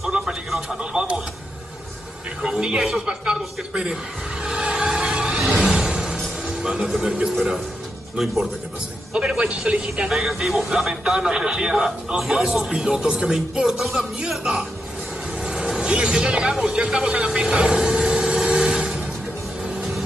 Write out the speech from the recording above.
Zona peligrosa, nos vamos. Dijo uno. Di a esos bastardos que esperen. Van a tener que esperar. No importa qué pase. Overwatch solicitado. Negativo, la ventana se cierra. Nos Y a esos pilotos que me importa una mierda. Diles que ya llegamos, ya estamos en la pista.